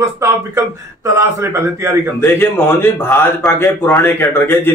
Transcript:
रास्ता विकल्प तलाश ले, पहले तैयारी कर। देखिए मोहन जी, भाजपा के पुराने कैडर के।